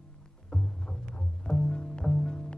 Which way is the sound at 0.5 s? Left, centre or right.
Left.